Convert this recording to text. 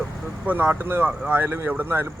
ഇപ്പോൾ നാട്ടിൽ നിന്ന് ആയാലും എവിടെ നിന്നായാലും.